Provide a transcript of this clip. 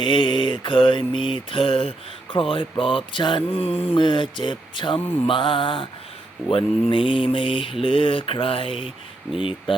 เคยมีเธอคอยปลอบฉันเมื่อเจ็บช้ำมา วันนี้ไม่เหลือใคร มีแต่